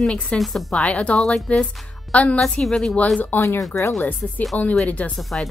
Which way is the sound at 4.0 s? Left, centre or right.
Left.